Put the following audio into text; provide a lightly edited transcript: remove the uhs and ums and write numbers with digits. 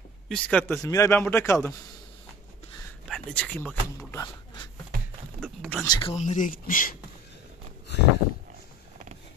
Üst kattasın. Miray, ben burada kaldım. Ben de çıkayım bakayım buradan. Buradan çıkalım, nereye gitmiş?